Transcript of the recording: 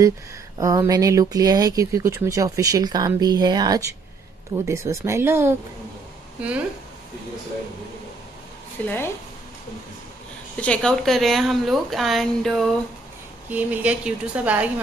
मैंने लुक लिया है क्योंकि कुछ मुझे ऑफिशियल काम भी है आज, तो this was my look. सिलाई तो चेकआउट कर रहे हैं हम लोग एंड ये मिल गया क्यूटू सा बैग।